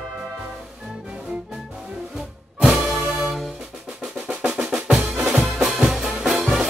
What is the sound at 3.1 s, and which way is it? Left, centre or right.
Music, centre.